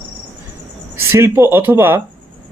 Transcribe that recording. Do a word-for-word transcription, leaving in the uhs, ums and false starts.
শিল্প অথবা।